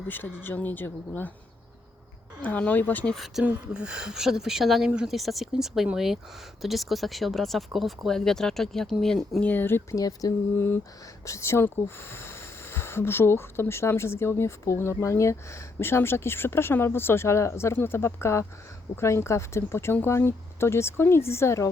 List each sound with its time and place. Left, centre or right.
0.1 s speech: left
2.4 s speech: left
3.4 s speech: centre
9.4 s speech: left
9.9 s speech: left
11.3 s speech: left